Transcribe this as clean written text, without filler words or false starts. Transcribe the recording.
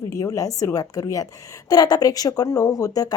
व्हिडिओला सुरुवात करूयात. तर आता प्रेक्षकांनो, होतं काय?